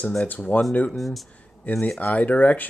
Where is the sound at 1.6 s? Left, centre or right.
Left.